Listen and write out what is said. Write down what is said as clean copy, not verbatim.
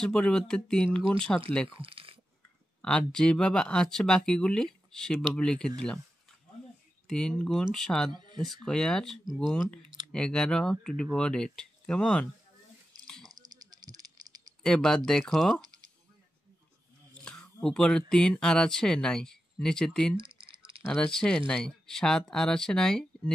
পরিবর্তে 3 গুণ 7 লেখো, আর যেভাবে আছে বাকিগুলি সেভাবে লিখে দিলাম। 3 গুণ 7 স্কোয়ার গুণ 11 to the power 8, কেমন? এবার দেখো, উপরে 3 আর আছে? নাই। নিচে 3 আর আছে? নাই। 7 আর আছে? নাই।